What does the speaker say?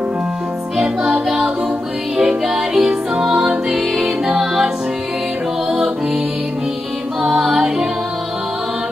Светло-голубые горизонты над широкими морями.